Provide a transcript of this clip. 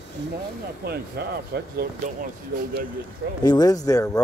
No, I'm not playing cops. I just don't want to see the old guy get in trouble. He lives there, bro.